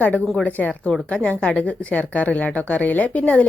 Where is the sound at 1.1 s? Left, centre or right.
Left.